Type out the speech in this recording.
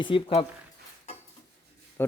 10 ครับ